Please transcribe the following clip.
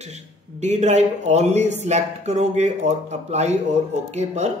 D drive only select करोगे और apply और ओके पर।